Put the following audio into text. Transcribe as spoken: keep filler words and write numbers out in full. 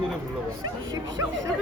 노래 불러봐. 슉슉슉.